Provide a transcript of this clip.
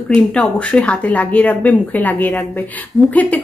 ক্রিমটা অবশ্যই হাতে লাগিয়ে রাখবে, মুখে লাগিয়ে রাখবে। মুখের থেকে।